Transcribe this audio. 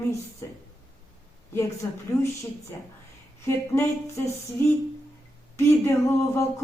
Місце. Як заплющиться, хитнеться світ, піде голова.